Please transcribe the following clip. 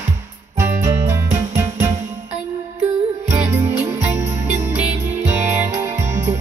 Anh cứ hẹn nhưng anh đừng đến nhé.